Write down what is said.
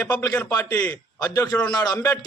Republican party అధ్యక్షుడు ఉన్నాడు. అంబేద్కర్.